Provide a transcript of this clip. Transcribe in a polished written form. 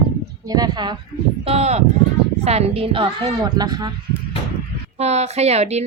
นี่นะคะ ก็ สั่นดินออกให้หมดนะคะ พอเขย่าดิน